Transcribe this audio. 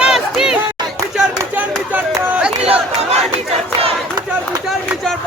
বিচার, বিচার, বিচার চাই। বিচার, বিচার, বিচার।